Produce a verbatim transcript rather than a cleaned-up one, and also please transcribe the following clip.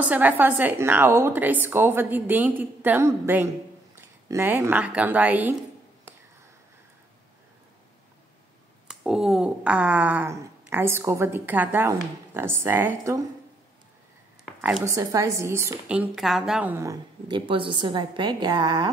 Você vai fazer na outra escova de dente também, né? Marcando aí o, a, a escova de cada um, tá certo? Aí, você faz isso em cada uma. Depois, você vai pegar.